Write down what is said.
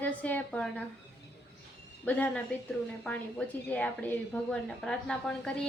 જશે, પણ બધાના પિતૃને પાણી પહોંચી જાય આપણે એવી ભગવાનને પ્રાર્થના પણ કરીએ.